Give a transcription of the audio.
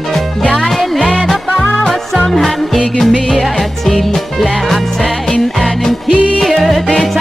Jeg lader bare, som han ikke mere er til. Lad ham tage en anden pige, det.